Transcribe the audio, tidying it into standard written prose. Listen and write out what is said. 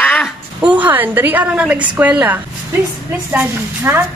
Uhan, dari ara na nag-eskwela. Please, please, Daddy, ha?